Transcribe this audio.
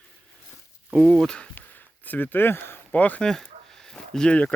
От, цвіте, пахне, є якась.